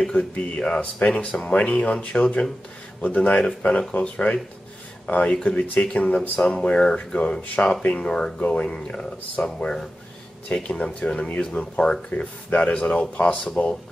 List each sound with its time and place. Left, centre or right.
0.0 s speech: centre
0.7 s speech: left
2.2 s speech: centre
3.0 s speech: left
8.4 s speech: left
8.6 s speech: centre